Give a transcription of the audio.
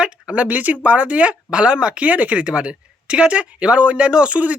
আপনার bleaching powder দিয়ে ভালোভাবে মাখিয়ে রেখে দিতে পারেন, ঠিক আছে। এবার অন্যান্য ওষুধ।